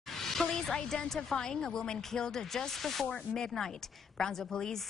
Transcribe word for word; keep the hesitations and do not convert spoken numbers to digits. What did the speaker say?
Police identifying a woman killed just before midnight. Brownsville police.